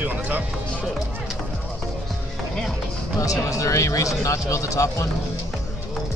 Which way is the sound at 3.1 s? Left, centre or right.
Left.